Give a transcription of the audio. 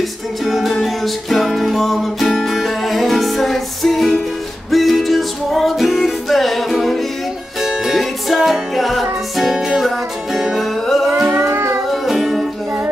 Listening to the music of the moment, people dance and sing. We just one big family. And it's our God to sing it right to be love, love, love.